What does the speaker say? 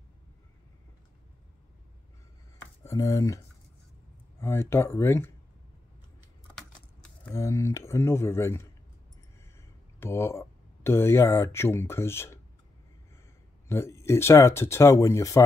And then hide that ring and another ring. But they are junkers. It's hard to tell when you